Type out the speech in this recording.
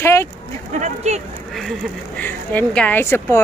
Cake. Not cake. Yan guys, support.